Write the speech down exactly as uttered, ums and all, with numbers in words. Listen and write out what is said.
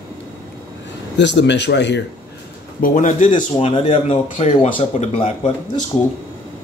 This is the mesh right here. But when I did this one, I didn't have no clear ones, so I put the black, but it's cool.